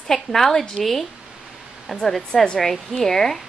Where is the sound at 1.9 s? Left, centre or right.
Centre.